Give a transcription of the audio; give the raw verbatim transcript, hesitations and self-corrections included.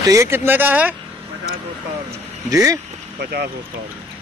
तो ये कितने का है? पचास हॉर्स पावर में। जी पचास हॉर्स पावर में।